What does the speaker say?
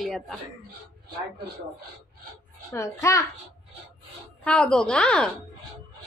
आता. काय करतो आता? हा, खा खावा दोघं हा.